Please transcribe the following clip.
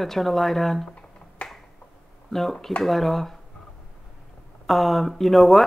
Turn the light on. No, keep the light off. You know what?